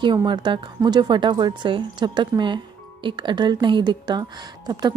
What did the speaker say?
की उम्र तक मुझे फटाफट से, जब तक मैं एक अडल्ट नहीं दिखता तब तक।